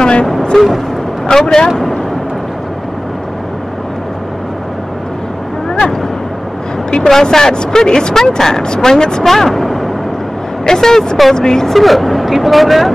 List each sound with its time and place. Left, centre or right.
0.0 s vehicle: left
0.5 s speech: centre
6.9 s speech: centre
9.2 s speech: centre
10.6 s speech: centre
11.7 s speech: centre